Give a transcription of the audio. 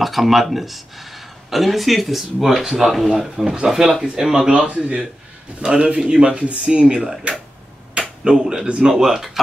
Like a madness. Let me see if this works without the light, fam, because I feel like it's in my glasses here, and I don't think you man can see me like that. No, that does not work.